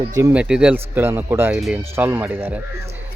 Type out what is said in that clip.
Gym ಮೆಟೀರಿಯಲ್ಸ್ಗಳನ್ನು ಕೂಡ ಇಲ್ಲಿ install ಮಾಡಿದ್ದಾರೆ.